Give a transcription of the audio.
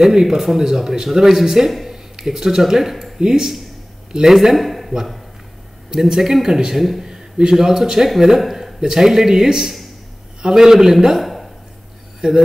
Then we perform this operation. Otherwise we say extra chocolate is less than 1. Then second condition, we should also check whether the child ID is available in the